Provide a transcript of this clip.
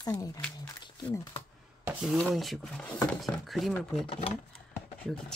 쌍일 안에 이렇게 끼는 거. 이런 식으로 지금 그림을 보여드리면 여기.